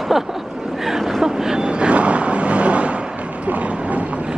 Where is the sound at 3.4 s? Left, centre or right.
Right.